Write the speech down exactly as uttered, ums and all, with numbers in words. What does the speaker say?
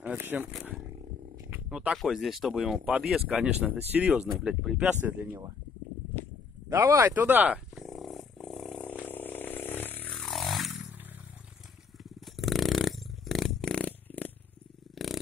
В общем, ну такой здесь, чтобы ему подъезд, конечно, это серьезное, блядь, препятствие для него. Давай туда!